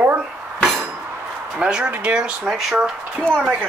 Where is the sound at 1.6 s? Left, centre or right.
Centre.